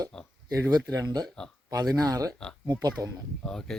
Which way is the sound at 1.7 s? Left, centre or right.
Right.